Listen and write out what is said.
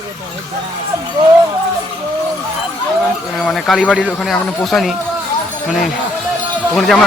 মানে কালীবাড়ির ওখানে এখনো পৌঁছায়নি, মানে ওখানে যে আমরা।